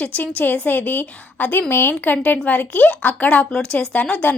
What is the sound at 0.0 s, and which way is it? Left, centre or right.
A woman's voice, left.